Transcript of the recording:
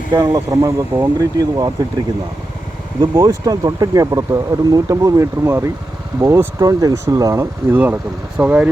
ാനുള്ള ശ്രമം ഇത് കോൺക്രീറ്റ് ചെയ്ത് വാർത്തിട്ടിരിക്കുന്നതാണ്. ഇത് ബോയ്സ് ടൗൺ തൊട്ടിങ്ങപ്പുറത്ത് ഒരു 150 മീറ്റർ മാറി ബോയ്സ് ടൗൺ ജംഗ്ഷനിലാണ് ഇത് നടക്കുന്നത്. സ്വകാര്യ.